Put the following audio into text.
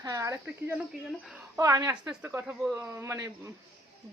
হ্যাঁ, আরেকটা কী যেন, ও আমি আস্তে আস্তে কথা মানে।